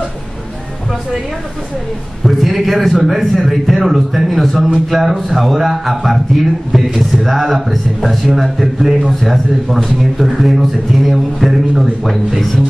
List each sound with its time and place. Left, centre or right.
2.2 s a man's voice: centre